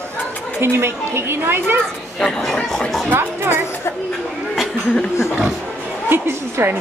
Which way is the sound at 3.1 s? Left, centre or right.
Right.